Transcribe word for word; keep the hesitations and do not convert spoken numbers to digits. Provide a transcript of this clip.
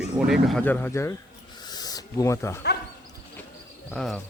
অনেক হাজার হাজার গোমাতা। হ্যাঁ।